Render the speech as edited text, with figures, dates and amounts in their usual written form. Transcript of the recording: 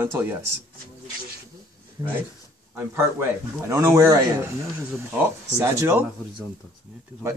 Yes. Right? I'm part way. I don't know where I am. Oh, sagittal. But